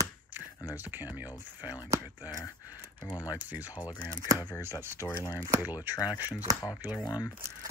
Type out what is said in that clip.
And there's the cameo of Phalanx right there. Everyone likes these hologram covers. That storyline, Fatal Attraction's a popular one.